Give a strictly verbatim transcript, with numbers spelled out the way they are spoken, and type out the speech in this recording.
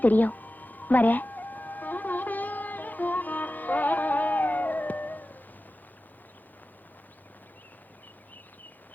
தெரியும். வரேன்.